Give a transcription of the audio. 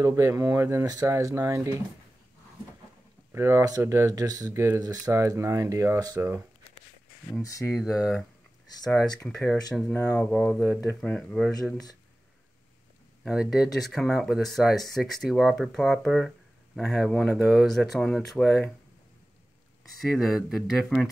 Little bit more than the size 90, but it also does just as good as the size 90 also. You can see the size comparisons now of all the different versions. Now they did just come out with a size 60 Whopper Plopper, and I have one of those that's on its way. See the difference.